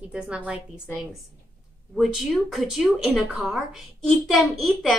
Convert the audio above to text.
He does not like these things. Would you? Could you? In a car? Eat them, eat them.